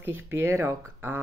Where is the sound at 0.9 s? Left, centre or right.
Right.